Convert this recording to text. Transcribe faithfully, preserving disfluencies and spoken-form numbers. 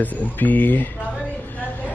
B.